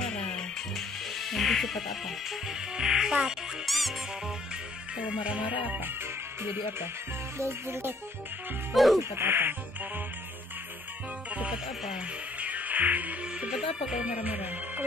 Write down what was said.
Marah. Nanti cepat apa? Cepat. Kalau marah-marah apa? Jadi apa? Jadi jelek. Oh, cepat apa? Cepat apa? Cepat apa kalau marah-marah?